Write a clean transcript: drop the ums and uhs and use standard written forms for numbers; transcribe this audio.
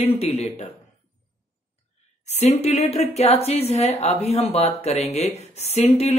Scintillator. Scintillator क्या चीज है अभी हम बात करेंगे।